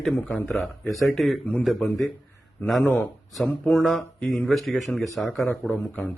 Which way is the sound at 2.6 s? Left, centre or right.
Left.